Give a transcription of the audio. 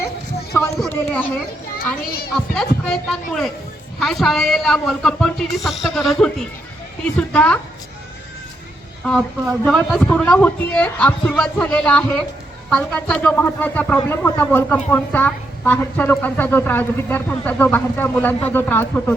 Solve झालेले आहे आणि आपल्याच प्रयत्नांमुळे ह्या शाळेला वॉल कंपाऊंडची जी सक्त गरज होती ती सुद्धा जवळपास पूर्ण होतीये. काम सुरुवात झालेला आहे. पालकांचा जो महत्वाचा प्रॉब्लेम होता वॉल कंपाऊंडचा, बाहेरच्या लोकांचा जो त्रास, विद्यार्थ्यांचा जो, बाहेरच्या मुलांचा जो त्रास होत.